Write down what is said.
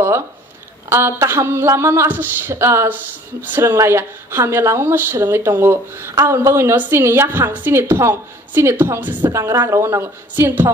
Kaham lama no aswk swrwnglaiya, hamya lama no swrwngwi tongo. Aboni bagwino chini yaphang, chini thong, chini thong se swkang rak rw nango. Chini thong.